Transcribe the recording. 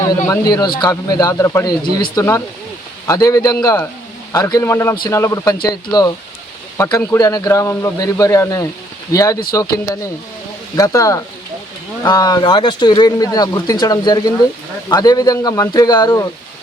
వేల మంది ఈరోజు కాఫీ మీద ఆధారపడి జీవిస్తున్నారు. అదేవిధంగా అరకువేలి మండలం చిన్నలపూడి పంచాయతీలో పక్కనకుడి అనే గ్రామంలో బెరిబెరి అనే వ్యాధి సోకిందని గత ఆగస్టు 28న గుర్తించడం జరిగింది. అదేవిధంగా మంత్రి గారు